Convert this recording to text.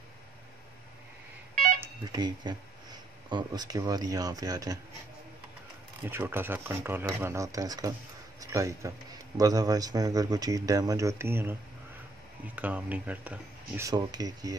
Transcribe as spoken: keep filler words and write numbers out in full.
ठीक है। और उसके बाद यहाँ पे आ जाएं, ये छोटा सा कंट्रोलर बना होता है इसका सप्लाई का। बस इसमें अगर कोई चीज़ डैमेज होती है ना, ये काम नहीं करता। ये सौ के की है।